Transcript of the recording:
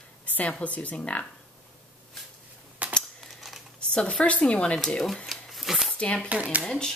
samples using that. So the first thing you want to do is stamp your image.